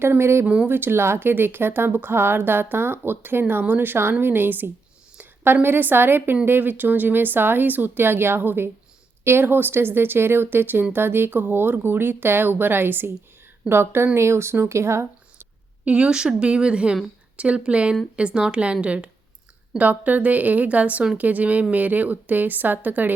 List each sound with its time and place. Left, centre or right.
0.0 s speech: right
0.4 s a woman's voice: centre
0.7 s speech: right
5.1 s a sound: right
5.6 s speech: right
15.8 s a woman's voice: centre